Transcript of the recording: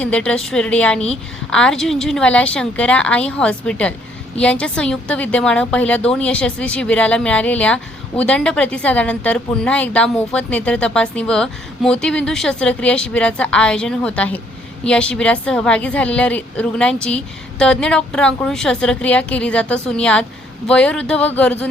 Shinde trust Shirdi आणि R Jhunjhunwala Shankara I hospital यांच्या संयुक्त विद्यमानं पहिल्या दोन यशस्वी शिबिराला मिळालेल्या उदंड प्रतिसादानंतर पुन्हा एकदा मोफत नेत्र तपासणी व मोतीबिंदू शस्त्रक्रिया शिबिराचं आयोजन होत आहे. या शिबिरात सहभागी झालेल्या रुग्णांची तज्ज्ञ डॉक्टरांकडून शस्त्रक्रिया केली जात असून यात वयोवृद्ध व गरजू.